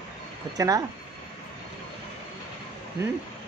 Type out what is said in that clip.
হচ্ছে না? হুম।